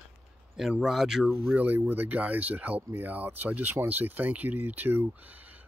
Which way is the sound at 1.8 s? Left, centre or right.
Right.